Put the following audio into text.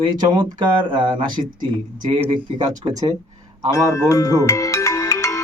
এই চমৎকার নাশিদটি যে ব্যক্তি কাজ করেছে, আমার বন্ধু।